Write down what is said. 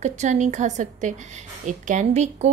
कच्चा नहीं खा सकते। It can be cooked.